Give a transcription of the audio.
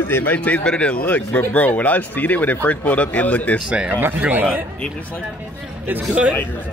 It might taste better than it looked, but bro, when I seen it, when it first pulled up, it looked insane. I'm not going to lie. It was like, it's good.